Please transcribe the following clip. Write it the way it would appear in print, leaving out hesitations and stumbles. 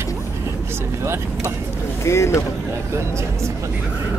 Se me va. Tranquilo. La concha.